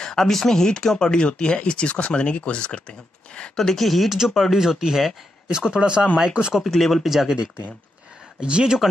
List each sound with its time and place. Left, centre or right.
0.0 s speech: centre
3.5 s speech: centre
4.6 s speech: centre
6.6 s speech: centre
8.4 s speech: centre